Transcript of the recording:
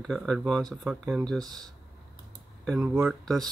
Advanced, if I can just invert this.